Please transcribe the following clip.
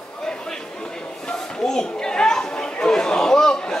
Oeh.